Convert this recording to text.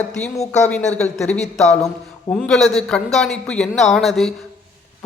திமுகவினர்கள் தெரிவித்தாலும் உங்களது கண்காணிப்பு என்ன ஆனது?